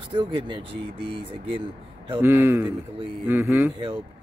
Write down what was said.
Still getting their GEDs and getting help academically and getting help.